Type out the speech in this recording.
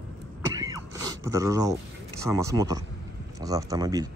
Подорожал сам осмотр за автомобиль.